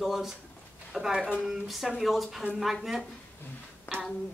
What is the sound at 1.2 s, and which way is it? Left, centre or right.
Speech, right.